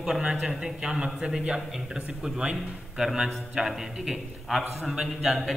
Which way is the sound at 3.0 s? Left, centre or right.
Centre.